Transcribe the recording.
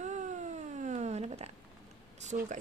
Nampak tak? So kat